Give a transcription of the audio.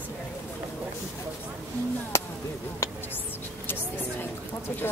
No. Just this.